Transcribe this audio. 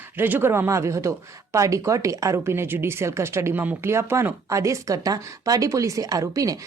રજૂ કરવામાં આવ્યો હતો. પારડી કોર્ટે આરોપીને જ્યુડિશિયલ કસ્ટડીમાં મોકલી આપવાનો આદેશ કરતા પારડી પોલીસે આરોપીને.